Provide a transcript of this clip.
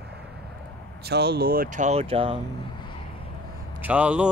潮落潮涨，潮落。